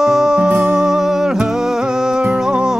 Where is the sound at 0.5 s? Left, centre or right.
Right.